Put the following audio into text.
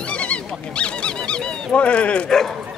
Uè.